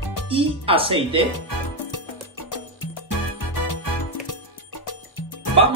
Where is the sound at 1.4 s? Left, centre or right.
Left.